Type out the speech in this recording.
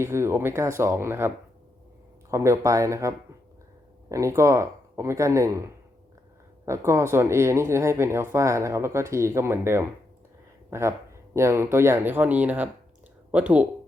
คือโอเมก้า2นะครับ ความเร็วปลายนะครับ อันนี้ก็โอเมก้า1แล้วก็ส่วน A นี่คือให้เป็นอัลฟานะครับ แล้วก็ T ก็เหมือนเดิมนะครับ อย่างตัวอย่างในข้อนี้นะครับ วัตถุ